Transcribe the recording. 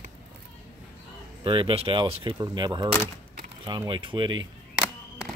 Very best of Alice Cooper, never heard. Conway Twitty.